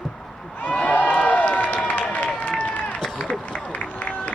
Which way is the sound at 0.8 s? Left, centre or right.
Left.